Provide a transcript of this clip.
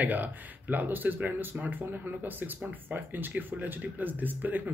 आएगा। फिलहाल दोस्तों इस ब्रांड में स्मार्टफोन है हम लोग का 6.5 इंच की full HD plus display देखने।